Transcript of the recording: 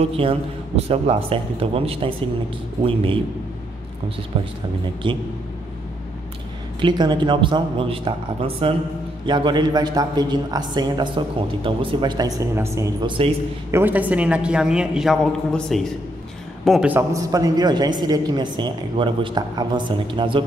Desbloqueando o celular, certo? Então vamos estar inserindo aqui o e-mail, como vocês podem estar vendo aqui. Clicando aqui na opção, vamos estar avançando. E agora ele vai estar pedindo a senha da sua conta. Então você vai estar inserindo a senha de vocês. Eu vou estar inserindo aqui a minha e já volto com vocês. Bom, pessoal, como vocês podem ver, eu já inseri aqui minha senha. Agora eu vou estar avançando aqui nas opções.